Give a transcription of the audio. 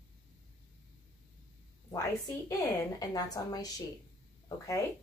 Well, I see in, and that's on my sheet, okay?